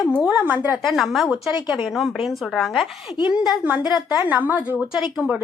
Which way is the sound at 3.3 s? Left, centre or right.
Centre.